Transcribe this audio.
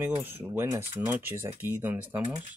Amigos, buenas noches aquí donde estamos.